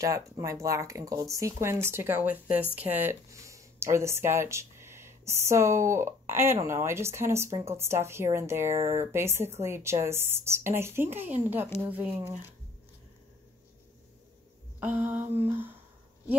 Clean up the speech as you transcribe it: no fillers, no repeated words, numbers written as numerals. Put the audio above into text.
Up my black and gold sequins to go with this kit or the sketch. So I don't know, I just kind of sprinkled stuff here and there, basically just, and I think I ended up moving, yeah,